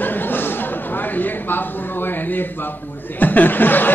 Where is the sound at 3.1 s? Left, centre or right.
Left.